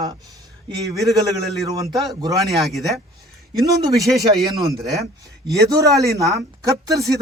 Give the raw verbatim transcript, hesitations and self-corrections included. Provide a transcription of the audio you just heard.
ಈ ವೀರಗಲ್ಲುಗಳಲ್ಲಿರುವಂಥ ಗುರಾಣಿ ಆಗಿದೆ. ಇನ್ನೊಂದು ವಿಶೇಷ ಏನು ಅಂದರೆ, ಎದುರಾಳಿನ ಕತ್ತರಿಸಿದ.